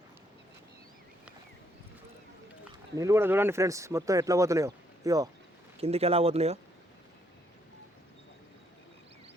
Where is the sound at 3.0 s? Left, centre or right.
Centre.